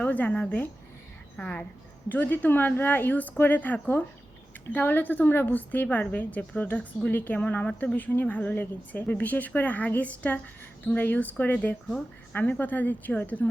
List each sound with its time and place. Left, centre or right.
0.0 s a woman's voice: left
7.9 s a woman's voice: left